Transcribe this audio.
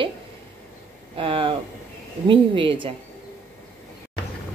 মিহি হয়ে যায়।